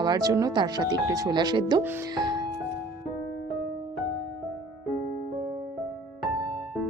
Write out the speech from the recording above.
খাওয়ার জন্য, তার সাথে একটু ছোলা সেদ্ধ।